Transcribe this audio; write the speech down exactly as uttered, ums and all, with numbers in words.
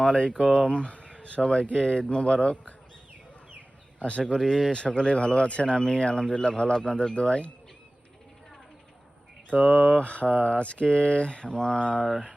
আলাইকুম সবাইকে ঈদ মোবারক। আশা করি সকলেই ভালো আছেন। আমি আলহামদুলিল্লাহ ভালো আপনাদের দোয়ায়। তো আজকে আমার।